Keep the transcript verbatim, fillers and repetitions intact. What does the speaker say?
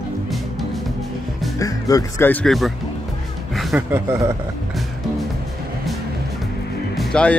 Look, skyscraper. Giant.